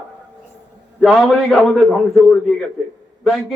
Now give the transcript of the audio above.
যে আওয়ামী লীগ আমাদের ধ্বংস করে দিয়ে গেছে। ব্যাংকিং।